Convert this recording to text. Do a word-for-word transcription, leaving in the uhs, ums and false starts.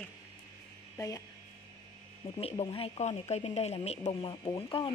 Đây ạ. Một mẹ bồng hai con, thì cây bên đây là mẹ bồng bốn con.